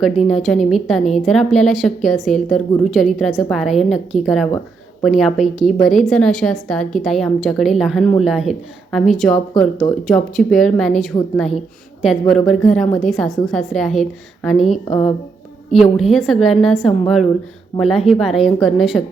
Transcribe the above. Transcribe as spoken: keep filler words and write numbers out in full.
दिनाच्या निमित्ताने जर आपल्याला शक्य असेल तर गुरुचरित्राचं पारायण नक्की करावं. पण यापैकी बरेच जण असे असतात की ताई, आमच्याकडे लहान मुलं आहेत, आम्ही जॉब करतो, जॉबची वेळ मॅनेज होत नाही, त्याचबरोबर घरामध्ये सासू सासरे आहेत आणि एवढे सगळ्यांना सांभाळून मला हे पारायण करणं शक्य.